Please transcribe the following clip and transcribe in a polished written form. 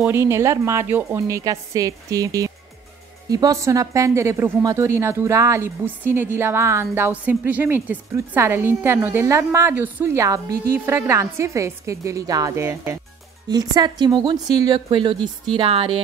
Nell'armadio o nei cassetti. Si possono appendere profumatori naturali, bustine di lavanda o semplicemente spruzzare all'interno dell'armadio sugli abiti fragranze fresche e delicate. Il settimo consiglio è quello di stirare.